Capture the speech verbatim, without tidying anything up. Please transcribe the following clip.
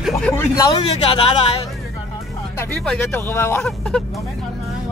เราไม่มีการท้าทาย แต่พี่เปิดกระจกกันมาวะ เราไม่ท้าทาย